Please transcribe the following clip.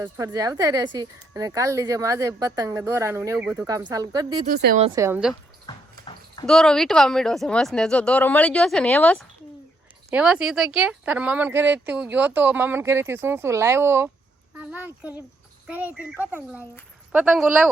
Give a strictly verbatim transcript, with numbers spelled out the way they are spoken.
ફરજે આવતા રહ્યા છીએ અને કાલની જેમ આજે પતંગ ને દોરાનું ને એવું બધું કામ ચાલુ કરી દીધું છે. વંશે આમ જો દોરો વીંટવા મળ્યો છે વંશને. જો દોરો મળી ગયો છે ને હે વંશ? હે વંશ, એ તો કે તારા મામાના ઘરેથી હું ગયો તો મામાના ઘરેથી શું શું લાવ્યો? મામા ઘરે ઘરેથી પતંગ લાવ્યો. પતંગો લાવ્યો.